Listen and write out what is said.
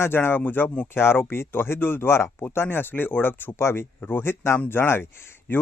જણાવ્યા મુજબ, મુખ્ય આરોપી તોહિદુલ દ્વારા પોતાની અસલી ઓળખ છુપાવી રોહિત નામ જણાવી.